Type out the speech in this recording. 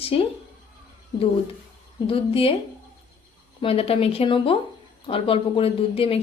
দুধ দিয়ে ময়দাটা মেখে নেবো। অল্প অল্প করে দুধ দিয়ে মেখে।